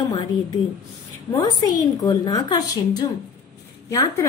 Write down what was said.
மாறியது. மோசேயின் கோல் நாகாஷ் என்றும்.